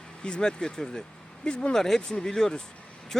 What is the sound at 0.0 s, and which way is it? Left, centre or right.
Speech, centre.